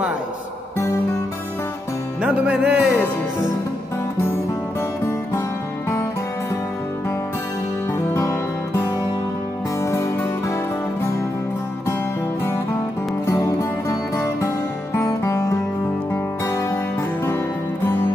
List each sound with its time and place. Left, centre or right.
2.2 s music: centre
8.1 s music: left
13.3 s music: left